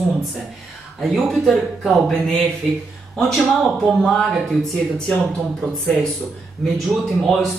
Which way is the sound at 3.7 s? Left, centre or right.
Centre.